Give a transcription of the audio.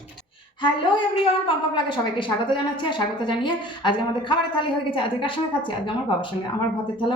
Hello everyone, Pampa ব্লগে সবাইকে স্বাগত জানাচ্ছি। আর স্বাগত জানিয়ে আজকে আমাদের খাবারের থালি হয়ে গেছে। আজকে কার সঙ্গে খাচ্ছি? আজকে আমার বাবার সঙ্গে। আমার ভাতের থালা।